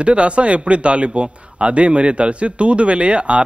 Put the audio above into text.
ரசம் எப்படி தாளிப்போம் அதே மாதிரியே தாளிச்சு தூதுவளையை.